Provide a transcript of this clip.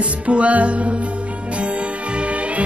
Espoir.